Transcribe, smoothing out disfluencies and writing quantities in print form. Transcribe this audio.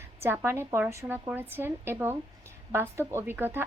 জাপানে পড়াশোনা করেছেন এবং বাস্তব অভিজ্ঞতা।